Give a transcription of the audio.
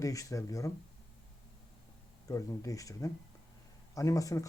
Değiştirebiliyorum. Gördüğünüz gibi değiştirdim. Animasyonu.